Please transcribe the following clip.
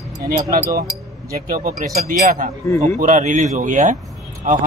यानी अपना जो जैक के ऊपर प्रेशर दिया था वो पूरा रिलीज हो गया है। अब।